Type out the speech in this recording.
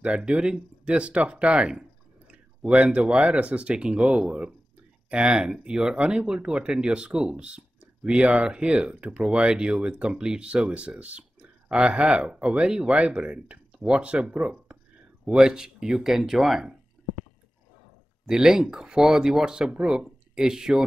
that during this tough time when the virus is taking over and you are unable to attend your schools, we are here to provide you with complete services. I have a very vibrant WhatsApp group which you can join. The link for the WhatsApp group is shown.